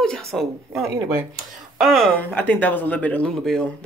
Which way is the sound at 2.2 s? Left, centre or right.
Left.